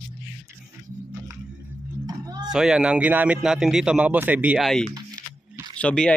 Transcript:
So yan, ang ginamit natin dito mga boss ay BI. So BI.